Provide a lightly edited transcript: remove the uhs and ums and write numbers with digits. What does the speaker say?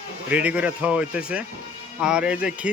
Ready করে থওয়া হইতেছে। আর এই যে ক্ষীর।